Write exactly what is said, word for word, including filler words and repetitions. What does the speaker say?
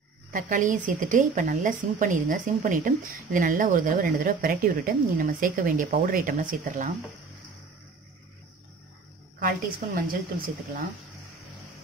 தக்காளியும் சேர்த்துட்டு இப்போ நல்லா சிம் பண்ணிடுங்க. சிம் பண்ணிவிட்டு இது நல்லா ஒரு தடவை ரெண்டு தடவை பிரட்டி விட்டுட்டு நம்ம சேர்க்க வேண்டிய பவுடர் ஐட்டம்லாம் சேர்த்துடலாம். கால் டீஸ்பூன் மஞ்சள் தூள் சேர்த்துக்கலாம்.